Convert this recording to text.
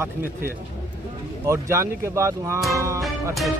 साथ में थे और जाने के बाद वहाँ।